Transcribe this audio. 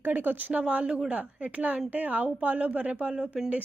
ఇక్కడికి వచ్చిన వాళ్ళు కూడా ఎట్లా అంటే ఆవు పాలో బర్రె పాలో పిండేసి.